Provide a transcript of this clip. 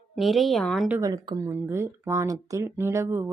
நிறைய ஆண்டுகளுக்கு முன்பு வானத்தில் நிலவு.